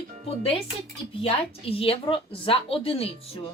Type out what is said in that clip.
По 10,5 євро за одиницю.